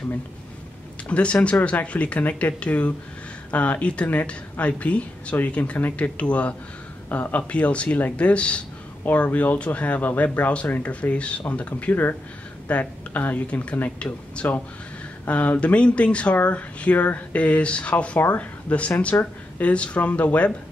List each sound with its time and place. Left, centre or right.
1.0 s speech: left
11.7 s speech: left